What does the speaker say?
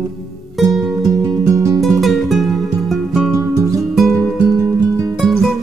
(no speech)